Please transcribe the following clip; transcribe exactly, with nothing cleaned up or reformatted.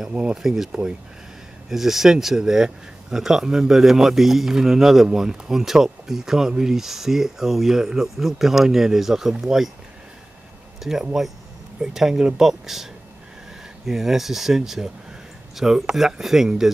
Where my finger's pointing. There's a sensor there. I can't remember, there might be even another one on top, but you can't really see it. Oh yeah, look, look behind there, there's like a white, see that white rectangular box? Yeah, that's the sensor. So that thing does.